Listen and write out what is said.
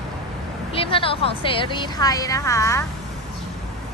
ริมถนนของเสรีไทยนะคะ